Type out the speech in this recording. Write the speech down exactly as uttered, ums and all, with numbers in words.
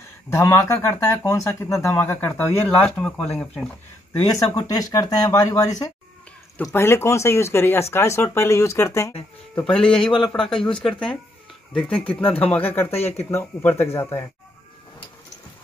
धमाका करता है, कौन सा कितना धमाका करता है ये लास्ट में खोलेंगे फ्रेंड। तो ये सबको टेस्ट करते हैं बारी बारी से। तो पहले कौन सा यूज करें, स्काई शॉट पहले यूज करते हैं। तो पहले यही वाला पटाखा यूज करते हैं, देखते हैं कितना धमाका करता है या कितना ऊपर तक जाता है।